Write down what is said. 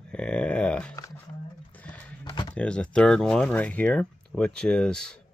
Yeah. There's a third one right here, which is